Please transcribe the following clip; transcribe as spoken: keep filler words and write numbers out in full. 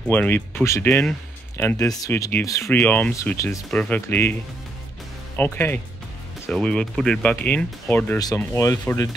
when we push it in, and this switch gives three ohms, which is perfectly okay. So we will put it back in, order some oil for the